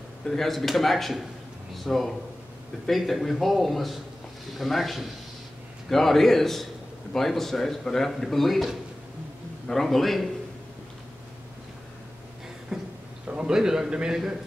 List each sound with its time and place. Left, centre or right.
0.3 s speech: centre
12.7 s a sound: centre
13.3 s a man's voice: centre